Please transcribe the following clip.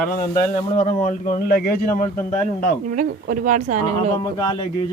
കാരണം എന്തായാലും നമ്മൾ പറഞ്ഞ മോളിൽ ലഗേജ് നമ്മൾക്ക് എന്തായാലും ഉണ്ടാവും. ഇവിടെ ഒരുപാട് സാധനങ്ങൾ. അപ്പൊ നമുക്ക് ആ ലഗേജ്.